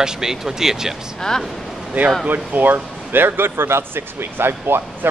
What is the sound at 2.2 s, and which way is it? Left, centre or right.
Speech, right.